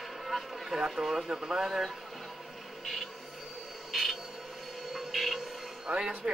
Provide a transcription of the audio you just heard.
Okay, that door doesn't open either. I think this will be